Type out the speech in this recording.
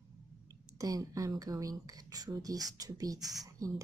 Then I'm going through these two beads in